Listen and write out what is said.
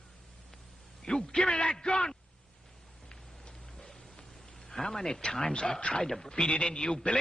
You give me that gun! How many times I've tried to beat it into you, Billy?